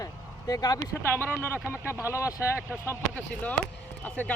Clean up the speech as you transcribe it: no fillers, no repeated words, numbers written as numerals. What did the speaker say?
তো গাভীর সাথে আমার অন্যরকম একটা ভালোবাসা, একটা সম্পর্ক ছিল। আজকে।